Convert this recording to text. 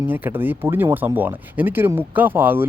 ഇങ്ങനെ കെട്ടുന്നത് ഈ പൊടിഞ്ഞു പോകുന്ന സംഭവമാണ്. എനിക്കൊരു മുക്കാ ഭാഗം.